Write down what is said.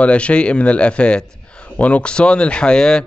ولا شيء من الآفات ونقصان الحياة.